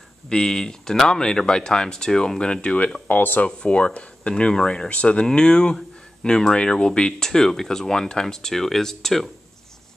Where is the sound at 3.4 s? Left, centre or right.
Left.